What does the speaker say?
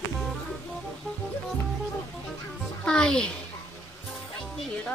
Ay.